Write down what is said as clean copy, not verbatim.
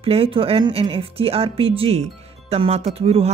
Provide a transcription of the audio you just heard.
Play to Earn NFT RPG تم تطويرها.